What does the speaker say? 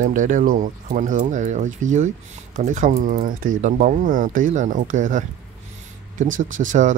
Em để đeo luôn không ảnh hưởng ở phía dưới, còn nếu không thì đánh bóng tí là nó ok thôi. Kính sức sơ sơ.